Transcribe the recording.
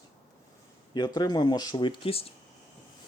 І отримуємо швидкість.